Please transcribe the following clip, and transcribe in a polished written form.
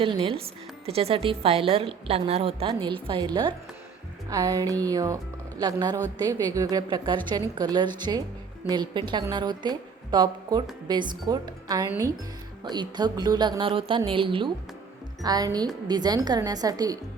Nails, त्याच्यासाठी फायलर लागणार होता, नेल फायलर, आणि लागणार होते वेगवेगळ्या प्रकारचे आणि कलरचे नेलपेंट लागणार होते, top coat, base coat आणि इथं ग्लू लागणार होता, नेल ग्लू. आणि डिझाईन करण्यासाठी.